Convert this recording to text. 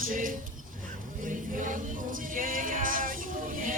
Gdzie jaś.